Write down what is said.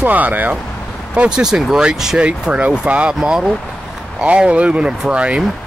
Slide out. Folks, it's in great shape for an 05 model. All aluminum frame.